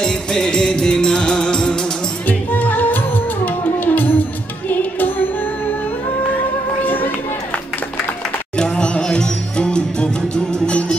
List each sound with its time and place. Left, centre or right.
0.0 s music: centre
2.2 s music: left
6.8 s music: left
8.5 s music: centre